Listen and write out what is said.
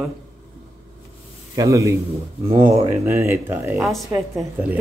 Che la lingua. More non è Aspetta.